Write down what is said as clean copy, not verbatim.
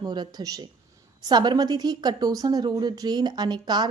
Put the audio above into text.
મુહૂર્ત થશે. સાબરમતીથી Katosan road train અને કાર.